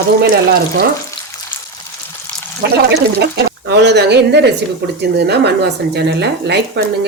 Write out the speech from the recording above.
அதுவுமே நல்லாயிருக்கும். அவ்வளோதாங்க. இந்த ரெசிபி பிடிச்சிருந்ததுன்னா மண்வாசன் சேனலை லைக் பண்ணுங்கள்.